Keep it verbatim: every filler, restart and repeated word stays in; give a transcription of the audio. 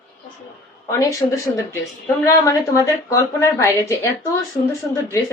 অনেক সুন্দর সুন্দর ড্রেস। তোমরা মানে তোমাদের কল্পনার বাইরে যে এত সুন্দর সুন্দর ড্রেস।